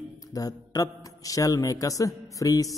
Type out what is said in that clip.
The truth shall make us free.